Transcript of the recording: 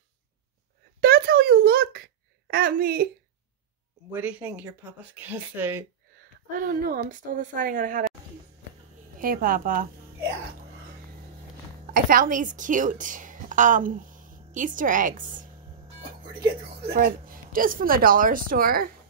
That's how you look at me. What do you think your papa's going to say? I don't know. I'm still deciding on how to... Hey, Papa. Yeah. I found these cute Easter eggs. Where'd you get those at? Just from the dollar store.